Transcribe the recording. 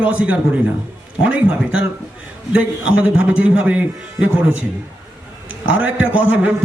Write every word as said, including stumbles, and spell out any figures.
অস্বীকার করি না, অনেকভাবে তার দেখ আমাদের ভাবে যেইভাবে এ করেছেন। আরও একটা কথা বলতে।